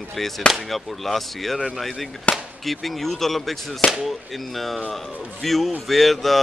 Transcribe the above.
Place in Singapore last year, and I think keeping Youth Olympics in view, where the